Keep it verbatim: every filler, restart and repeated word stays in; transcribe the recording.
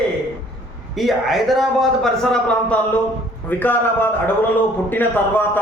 ఈ హైదరాబాద్ పరిసర ప్రాంతాల్లో, వికారాబాద్ అడవులలో పుట్టిన తర్వాత.